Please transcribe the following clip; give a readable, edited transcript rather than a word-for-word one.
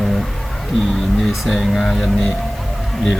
ဒီ 25 ရက်နေ့ 4